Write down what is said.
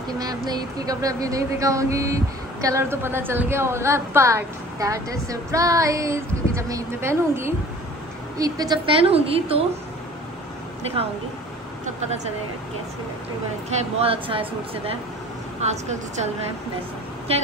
कि मैं अपने ईद के कपड़े अभी नहीं दिखाऊंगी, कलर तो पता चल गया होगा, but that is surprise, क्योंकि जब मैं ईद में पहनूंगी, ईद पे जब पहनूंगी तो दिखाऊंगी, तब पता चलेगा कैसे लग रही है। खैर बहुत अच्छा है सूट से है, आजकल जो चल रहा है वैसा। क्या।